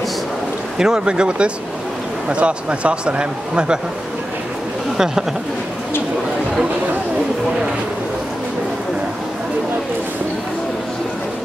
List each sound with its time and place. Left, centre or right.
0.7 s speech: centre
4.9 s speech: centre